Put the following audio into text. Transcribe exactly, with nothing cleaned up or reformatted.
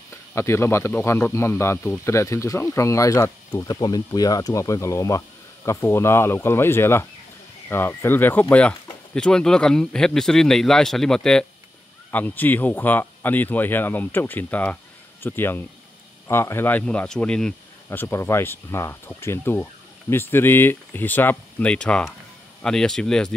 A tir lamah te pawh khan rod hman dan tur te leh thil chi hrang hrang ngai zat tur te pawh min pui a, a chungah pawhin ka lawm a, ka phone a, a lo kal mai zel a, ah fel ve khawp mai a. Tichuan tuna kan head mistiri neih lai Salima te ang chi ho kha ani hnuaiah hian an awm teuh thin ta a, chutiang a helai hmunah chuanin supervise hna thawk thin tu mistiri hisap nei tha ani a, civil S D.